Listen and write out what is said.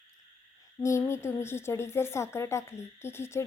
नेहमी तुम्ही खिचडीत जर साखर टाकली की खिचडी.